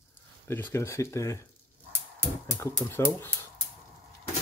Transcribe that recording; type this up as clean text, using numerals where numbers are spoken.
They're just going to sit there and cook themselves.